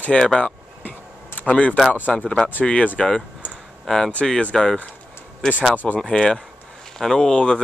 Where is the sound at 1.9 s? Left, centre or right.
Centre.